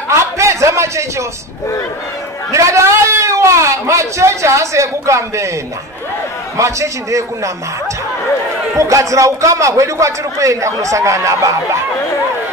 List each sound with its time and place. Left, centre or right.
0.1 s a sound: right
2.5 s a man's voice: right
6.5 s a man's voice: right
8.7 s a man's voice: right